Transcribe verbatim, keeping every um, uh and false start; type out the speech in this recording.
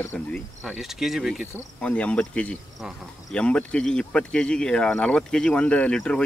ಕರ್ಕಂದ್ವಿ. ಹಾಂ, ಎಷ್ಟು K G ಬೇಕಿತ್ತು? ಒಂದು ಎಂಬತ್ತು ಕೆ ಜಿ. ಹಾಂ ಹಾಂ. ಎಂಬತ್ತು ಕೆ ಜಿ, ಇಪ್ಪತ್ತು ಕೆ ಜಿಗೆ, ನಲ್ವತ್ತು ಕೆ ಜಿ ಒಂದು ಲೀಟ್ರ್.